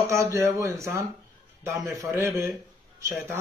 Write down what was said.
जो है वो इंसान दाम फरेब है शैतान।